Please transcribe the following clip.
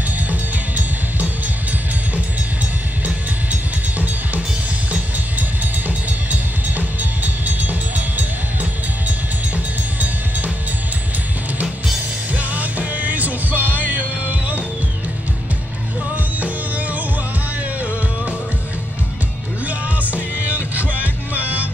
9 days on fire, under the wire, lost in a crack mouth.